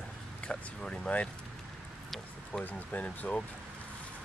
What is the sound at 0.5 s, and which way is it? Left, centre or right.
Speech, left.